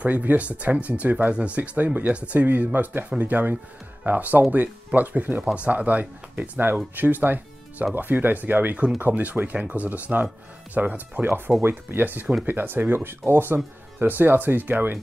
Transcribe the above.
Previous attempt in 2016, but yes, the TV is most definitely going. I've sold it, bloke's picking it up on Saturday. It's now Tuesday, so I've got a few days to go. He couldn't come this weekend because of the snow, so we had to put it off for a week. But yes, he's coming to pick that TV up, which is awesome. So the CRT is going.